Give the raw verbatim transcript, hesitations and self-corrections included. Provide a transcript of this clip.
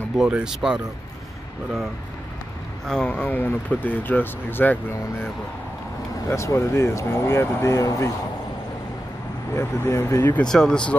Blow their spot up. But uh, I don't, I don't want to put the address exactly on there, but that's what it is, man. We at the D M V. We at the D M V. You can tell this is